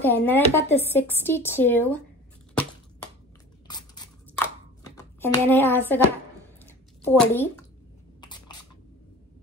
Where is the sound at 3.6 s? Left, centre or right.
Centre.